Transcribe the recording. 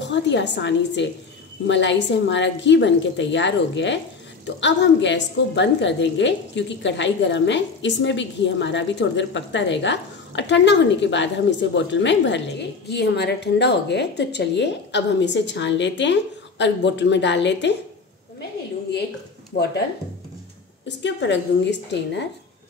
बहुत ही आसानी से मलाई से हमारा घी बनके तैयार हो गया है। तो अब हम गैस को बंद कर देंगे क्योंकि कढ़ाई गर्म है, इसमें भी घी हमारा भी थोड़ी देर पकता रहेगा और ठंडा होने के बाद हम इसे बोतल में भर लेंगे। घी हमारा ठंडा हो गया है, तो चलिए अब हम इसे छान लेते हैं और बोतल में डाल लेते हैं। तो मैं ले लूँगी एक बोतल, उसके ऊपर रख दूंगी स्टेनर।